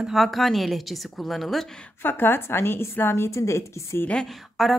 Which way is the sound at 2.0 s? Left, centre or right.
Left.